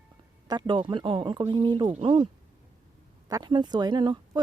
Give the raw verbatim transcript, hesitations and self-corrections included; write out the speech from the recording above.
ตัดดอกมันออกมันก็ไม่มีลูกนู่น ตัดให้มันสวยนะเนาะ